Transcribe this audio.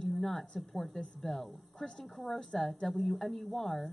Do not support this bill. Kristen Carosa, WMUR